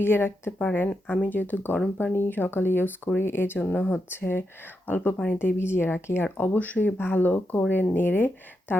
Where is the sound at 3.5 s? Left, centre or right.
Left.